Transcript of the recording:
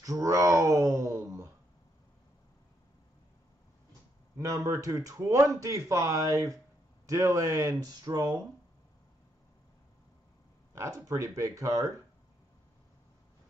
Strome. Number 225, Dylan Strome. That's a pretty big card.